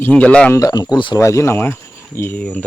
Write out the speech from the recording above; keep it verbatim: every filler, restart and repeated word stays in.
ಹೀಗೆಲ್ಲ ಅಂದ ಅನುಕೂಲ ಸಲುವಾಗಿ ನಾವು ಈ ಒಂದು.